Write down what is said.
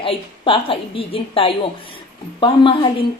Ay pakaibigin tayo, pamahalin.